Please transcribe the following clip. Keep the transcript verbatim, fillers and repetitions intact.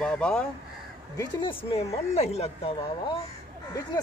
बाबा, business में मन नहीं लगता बाबा, बिजनेस।